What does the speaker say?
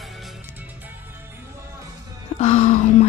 Oh my.